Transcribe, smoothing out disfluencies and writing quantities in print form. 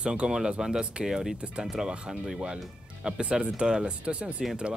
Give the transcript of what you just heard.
Son como las bandas que ahorita están trabajando igual, a pesar de toda la situación, siguen trabajando.